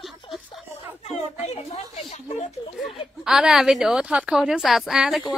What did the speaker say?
អត់អាវីដេអូថតខុសចឹងស្អាតស្អាតតែគួរ។